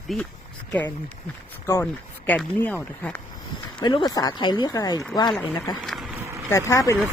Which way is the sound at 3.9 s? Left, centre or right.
Left.